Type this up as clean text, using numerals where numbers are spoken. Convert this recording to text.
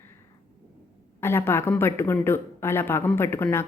అలా పాకం పట్టుకున్నాక.